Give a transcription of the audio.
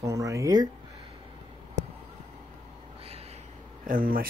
Phone right here. And my